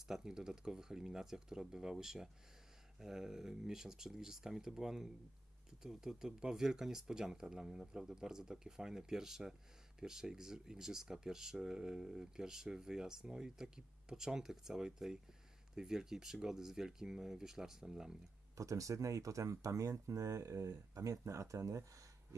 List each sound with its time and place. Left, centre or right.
0.1 s speech: centre
18.6 s speech: right